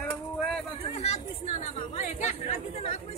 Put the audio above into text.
হাত দিস না না বাবা, একে হাত দিতে না।